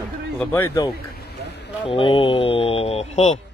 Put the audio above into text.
Labai daug. Oho.